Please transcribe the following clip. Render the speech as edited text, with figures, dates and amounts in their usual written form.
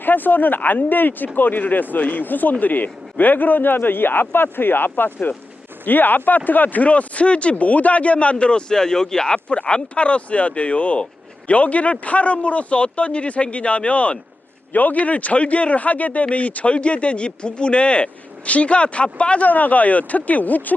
해서는 안 될 짓거리를 했어, 이 후손들이. 왜 그러냐면 이 아파트예요, 아파트. 이 아파트가 들어서지 못하게 만들었어야, 여기 앞을 안 팔았어야 돼요. 여기를 팔음으로써 어떤 일이 생기냐면 여기를 절개를 하게 되면 이 절개된 이 부분에 기가 다 빠져나가요. 특히 우측.